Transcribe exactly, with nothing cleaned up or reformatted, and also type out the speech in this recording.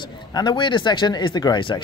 And the weirdest section is the grey section.